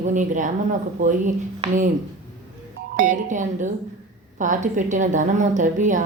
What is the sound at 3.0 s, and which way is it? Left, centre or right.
A woman's voice, right.